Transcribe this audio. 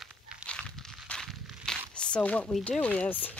So what we do is